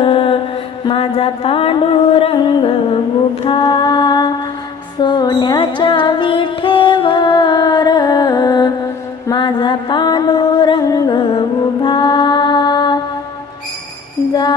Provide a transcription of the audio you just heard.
माझा पांडुरंग उभा. सोन्याच्या विठेवर माझा पांडुरंग उभा. जा.